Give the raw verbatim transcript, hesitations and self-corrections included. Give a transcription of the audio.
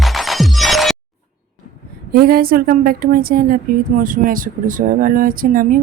Hey guys, welcome back to my channel Happy with Mousumi. আশা করি সবাই ভালো আছেন, আমিও।